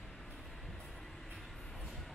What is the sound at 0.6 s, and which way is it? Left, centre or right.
Vehicle, centre.